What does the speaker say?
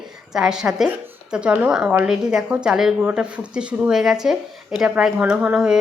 চায়ের সাথে। তো চলো, অলরেডি দেখো চালের গুঁড়োটা ফুটতে শুরু হয়ে গেছে, এটা প্রায় ঘন ঘন হয়ে।